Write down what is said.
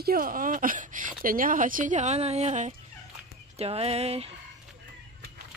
Cho nhau họ chứ cho này rồi. Trời ơi.